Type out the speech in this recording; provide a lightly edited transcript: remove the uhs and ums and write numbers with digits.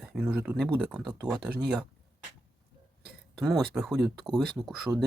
Він уже тут не буде контактувати аж ніяк. Тому ось приходять до такого висновку, що